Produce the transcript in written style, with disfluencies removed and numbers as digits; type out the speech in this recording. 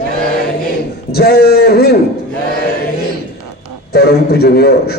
জয় হিন্দ। পরম পূজনীয়।